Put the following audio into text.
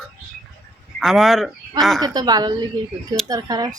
আমার অনেকে তো ভালো লেগে, কেউ তার খারাপ।